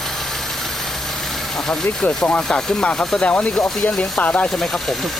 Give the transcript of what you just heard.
ครับนี่เกิดฟองอากาศขึ้นมาครับแสดงว่านี่คือออกซิเจนเลี้ยงปลาได้ใช่ไหมครับผม